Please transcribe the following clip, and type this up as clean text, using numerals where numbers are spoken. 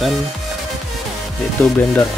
yaitu Blender.